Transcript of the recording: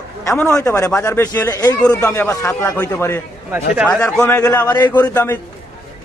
এমনও হইতে পারে বাজার বেশি হলে এই গরুর দামে আবার 7 লাখ হইতে পারে, বাজার কমে গেলে আবার এই গরুর দামে।